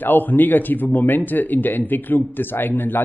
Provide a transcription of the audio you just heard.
Auch negative Momente in der Entwicklung des eigenen Landes.